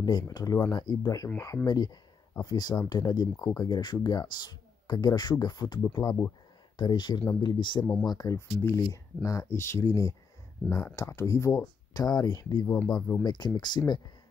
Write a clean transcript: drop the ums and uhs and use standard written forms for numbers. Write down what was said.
Imetolewa na Ibrahim Mohamed, afisa mtendaji mkuu Kagera Sugar Football Club, tarehe 22 Disemba mwaka 2023. Hivyo tayari ndivyo ambavyo Mecky Maxime.